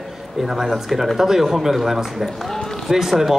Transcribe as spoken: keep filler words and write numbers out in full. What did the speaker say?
名前が付けられたという本名でございますので、ぜひそれも。